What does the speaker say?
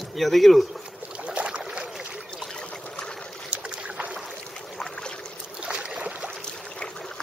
いや、できるんです。